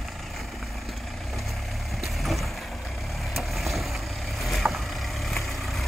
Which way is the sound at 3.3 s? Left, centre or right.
Centre.